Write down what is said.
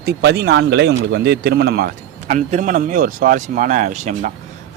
2014 இவங்களுக்கு வந்து திருமணம் ஆகுது. அந்த திருமணமே ஒரு சுவாரஸ்யமான விஷயம்தான்.